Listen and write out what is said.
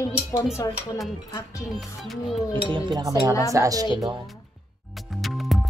Yung sponsor ko ng aking food. Ito yung pinakamayaman sa Ashkelon.